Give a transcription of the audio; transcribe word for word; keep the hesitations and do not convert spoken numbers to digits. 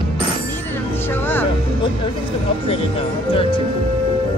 You needed him to show up. Yeah. Look, everything's been upgraded now up there too.